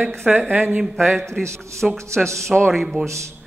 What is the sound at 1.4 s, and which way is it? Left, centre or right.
Speech, right.